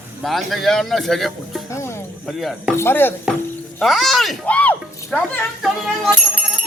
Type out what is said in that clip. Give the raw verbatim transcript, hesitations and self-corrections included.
மாங்கையான்னா சரியா போச்சு. மரியாதை. மரியாதை. ஆய்! சபையின்.